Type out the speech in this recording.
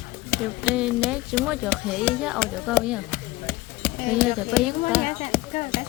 Neb tsis muaj cov qhiav ib thiab au cov koj yog? Yog cov paj yeeb pab.